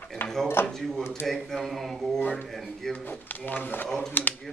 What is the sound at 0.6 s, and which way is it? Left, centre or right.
Speech, centre.